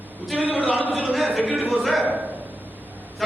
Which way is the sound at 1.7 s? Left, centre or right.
Centre.